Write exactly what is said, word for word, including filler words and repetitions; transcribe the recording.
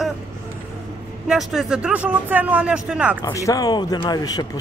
Nešto je zadržalo cenu, a nešto je na akciji. A šta ovde najviše